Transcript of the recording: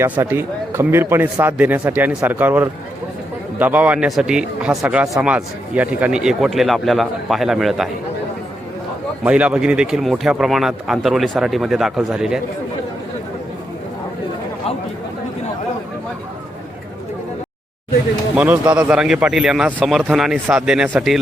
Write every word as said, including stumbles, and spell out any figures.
यासाठी खंबीरपणे साथ देण्यासाठी आणि सरकारवर दबाव आणण्यासाठी हा सगळा समाज या ठिकाणी एकवटलेला आपल्याला पाहायला मिळत आहे. महिला भगिनी देखील मोठ्या प्रमाणात आंतरवली सराटीमध्ये दाखल झालेल्या आहेत. मनोजदादा जरांगे पाटील यांना समर्थन आणि साथ देण्यासाठी.